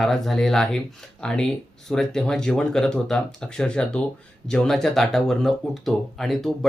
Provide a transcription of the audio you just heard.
नाराज झालेला आहे आणि सूरज तेव्हा जेवण करत होता. अक्षरशः तो जेवणाच्या ताटावरनं उठतो आणि तो.